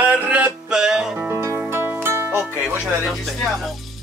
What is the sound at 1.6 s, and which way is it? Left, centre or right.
Music, right.